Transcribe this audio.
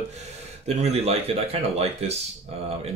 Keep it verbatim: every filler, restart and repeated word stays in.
Didn't really like it. I kind of like this um, in.